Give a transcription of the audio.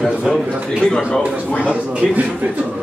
King.